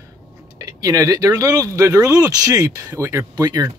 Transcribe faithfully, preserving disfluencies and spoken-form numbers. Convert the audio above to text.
You know, they're a little, they're a little cheap with your, with your.